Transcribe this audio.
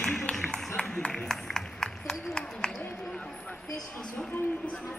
それでは名古屋グランパス選手の紹介をいたします。